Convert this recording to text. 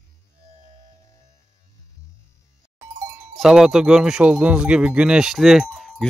Sabah da görmüş olduğunuz gibi güneşli.